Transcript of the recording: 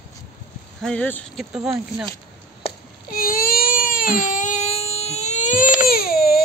Hayır, git babankini al.